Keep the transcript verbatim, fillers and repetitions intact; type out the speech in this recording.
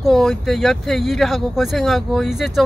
이때 여태 일하고 고생하고 이제 좀.